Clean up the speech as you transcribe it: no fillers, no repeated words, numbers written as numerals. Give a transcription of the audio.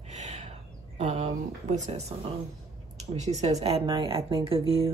What's that song? Where she says, at night I think of you.